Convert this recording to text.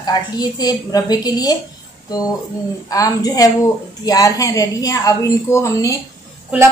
काट लिए थे मुरब्बे के लिए। तो आम जो है वो तैयार हैं, रेडी हैं। अब इनको हमने खुला।